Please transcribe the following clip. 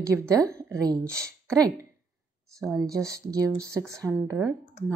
Give the range, correct? So I'll just give 600.